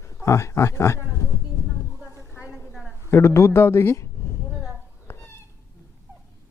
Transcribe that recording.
আয় আয় আয়, একটু দুধ দাও দেখি।